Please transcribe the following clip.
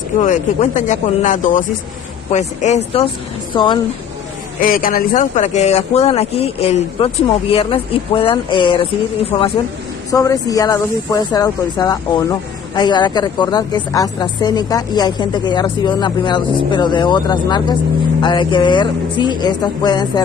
Que cuentan ya con una dosis, pues estos son canalizados para que acudan aquí el próximo viernes y puedan recibir información sobre si ya la dosis puede ser autorizada o no. Hay que recordar que es AstraZeneca y hay gente que ya recibió una primera dosis, pero de otras marcas. Habrá que ver si estas pueden ser.